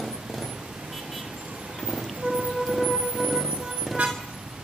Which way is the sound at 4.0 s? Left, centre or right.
Right.